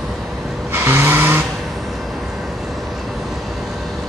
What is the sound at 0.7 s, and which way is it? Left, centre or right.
Vehicle, right.